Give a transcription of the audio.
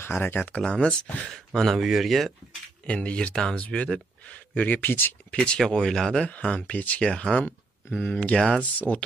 Harakat qilamiz. Mana bu yerga endi yirtamiz bu yerda. Bu yerga pechka qo'yiladi. Ham pechka, ham gaz.